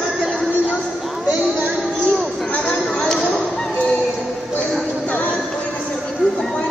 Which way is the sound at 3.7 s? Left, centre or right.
Left.